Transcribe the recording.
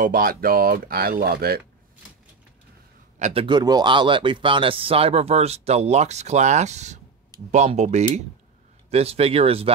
Robot dog. I love it. At the Goodwill Outlet, we found a Cyberverse Deluxe Class Bumblebee. This figure is